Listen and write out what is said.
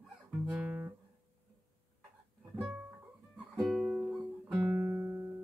(no speech)